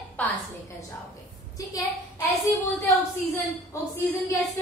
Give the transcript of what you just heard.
पास लेकर जाओगे, ठीक है। ऐसे ही बोलते हैं oxygen, oxygen gas.